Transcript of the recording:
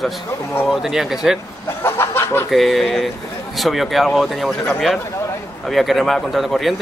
Como tenían que ser, porque es obvio que algo teníamos que cambiar, había que remar contra la corriente.